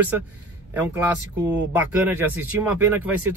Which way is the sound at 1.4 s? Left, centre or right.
Centre.